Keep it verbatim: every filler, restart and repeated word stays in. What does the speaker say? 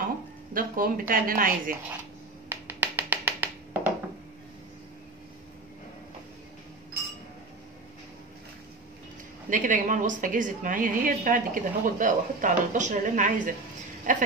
اهو ده القوام بتاع اللي أنا عايزاه. ده كده يا جماعة الوصفة جهزت معايا اهيت. بعد كده هاخد بقى واحط على البشرة اللي أنا عايزه.